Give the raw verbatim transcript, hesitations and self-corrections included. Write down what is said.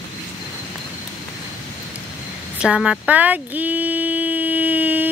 Selamat pagi.